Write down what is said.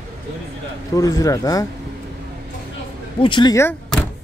400 yuradi. 400 yuradi, ha? Bu uchlik, a?